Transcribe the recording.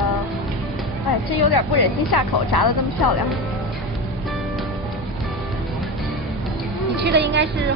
哎，真有点不忍心下口，炸的这么漂亮。你吃的应该是。